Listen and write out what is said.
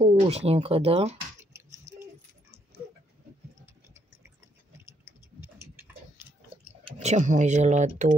Вкусненько, да? Чем мой золотой.